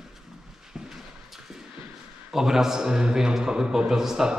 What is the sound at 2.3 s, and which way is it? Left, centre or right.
A man's voice, centre.